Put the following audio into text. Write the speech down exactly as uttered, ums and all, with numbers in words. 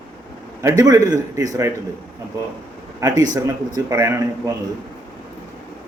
അടിപൊളി ടീസറായിട്ടുണ്ട്. അപ്പോൾ ആ ടീസറിനെ കുറിച്ച് പറയാനാണ് ഞാൻ വന്നത്.